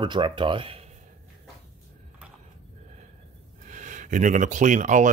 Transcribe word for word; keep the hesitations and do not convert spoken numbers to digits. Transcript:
Wrap tie. And you're gonna clean all that.